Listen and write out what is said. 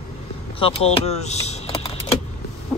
Cup holders.